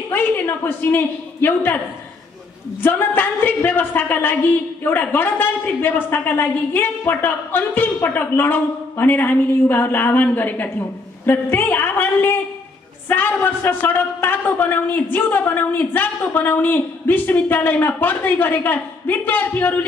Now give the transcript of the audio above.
कहिले नखोसिने एउटा जनतान्त्रिक व्यवस्थाका लागि, एउटा गणतान्त्रिक व्यवस्थाका लागि एक पटक, अन्तिम पटक लडौँ भनेर हामीले युवाहरूलाई आह्वान गरेका थियौँ। र त्यही आह्वानले 4 वर्ष सडक तातो बनाउने, जिउँदो बनाउने, जाग्दो बनाउने विश्वविद्यालयमा पढ्दै गरेका विद्यार्थीहरूले।